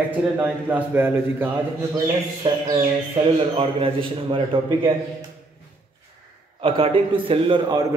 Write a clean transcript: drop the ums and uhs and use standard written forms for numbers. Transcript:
Lecture है 9th class biology का। आज हमने पढ़ना है सेलुलर ऑर्गेनाइजेशन, हमारा टॉपिक है। According to cellular.